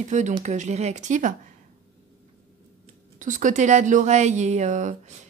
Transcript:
Peu, donc je les réactive. Tout ce côté-là de l'oreille est,